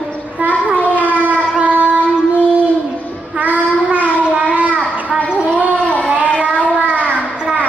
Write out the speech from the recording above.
ทรัพยากรดิน ทั้งในระดับประเทศและระหว่างประ